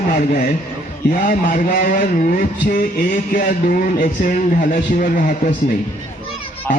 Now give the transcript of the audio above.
मार्ग आहे. या मार्गावर रोजचे एक या दोन ॲक्सिडेंट झाल्याशिवाय राहतच नाही.